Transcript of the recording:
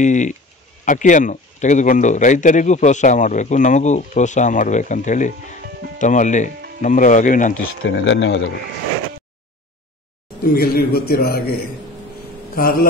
ಈ ಅಕ್ಕಿಯನ್ನು ತೆಗೆದುಕೊಂಡು ರೈತರಿಗೂ ಪ್ರೋತ್ಸಾಹ ಮಾಡಬೇಕು, ನಮಗೂ ಪ್ರೋತ್ಸಾಹ ಮಾಡಬೇಕಂತೇಳಿ ತಮ್ಮಲ್ಲಿ ನಮ್ರವಾಗಿ ವಿನಂತಿಸುತ್ತೇನೆ. ಧನ್ಯವಾದಗಳು. ನಿಮಗೆಲ್ಲರಿಗೂ ಗೊತ್ತಿರೋ ಹಾಗೆ ಕಾರ್ಲ.